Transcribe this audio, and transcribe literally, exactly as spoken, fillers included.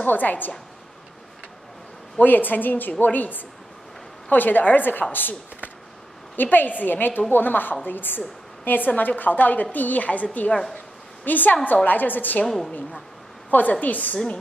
后再讲。我也曾经举过例子，后学的儿子考试，一辈子也没读过那么好的一次，那次嘛就考到一个第一还是第二，一向走来就是前五名啊，或者第十名。